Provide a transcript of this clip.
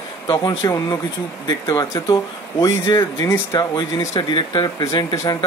তখন সে অন্য কিছু দেখতে পাচ্ছে। তো ওই যে জিনিসটা, ওই জিনিসটা ডিরেক্টরের প্রেজেন্টেশনটা।